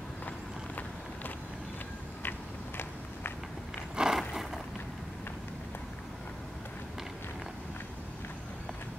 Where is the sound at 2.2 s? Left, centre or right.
Left.